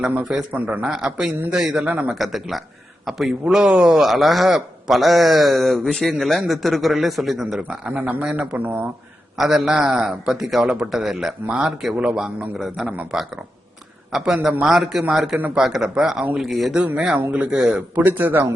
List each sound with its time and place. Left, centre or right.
0.0 s speech: centre
0.9 s speech: centre
2.1 s a man's voice: centre
7.7 s speech: centre
9.4 s a man's voice: centre
11.4 s speech: centre
12.5 s a man's voice: centre
16.7 s speech: centre
17.9 s speech: right